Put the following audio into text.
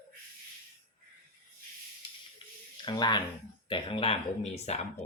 ข้างล่างแต่ข้างล่างผมมี36